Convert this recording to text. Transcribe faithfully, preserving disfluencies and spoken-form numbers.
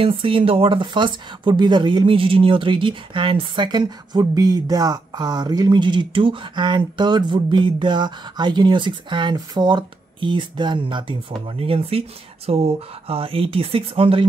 Can see in the order, the first would be the Realme G T Neo three T, and second would be the uh, Realme G T two, and third would be the iQOO Neo six, and fourth is the Nothing Phone one. You can see, so uh, eighty-six on the Realme.